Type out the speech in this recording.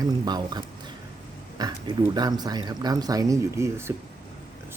มันเบาครับ อ่ะเดี๋ยวดูด้ามไซส์ครับ ด้ามไซส์นี่อยู่ที่10